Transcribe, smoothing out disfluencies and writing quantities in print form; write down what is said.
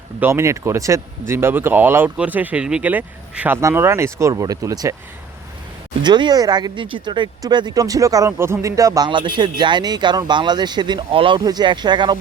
Dominate করেছে, জিম্বাবুয়েকে all out করেছে, শেষ বিকেলে 57 রান স্কোর বোর্ডে তুলেছে। যদিও এর আগের দিন চিত্রটা একটু ব্যতিক্রম ছিল, কারণ প্রথম দিনটা বাংলাদেশের যায়নি, কারণ বাংলাদেশ সেদিন অল আউট হয়েছে 191।